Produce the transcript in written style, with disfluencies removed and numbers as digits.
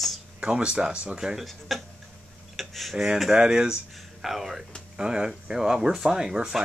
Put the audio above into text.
¿Cómo estás? Okay. And that is? How are you? Oh, yeah. Okay, well, we're fine. We're fine.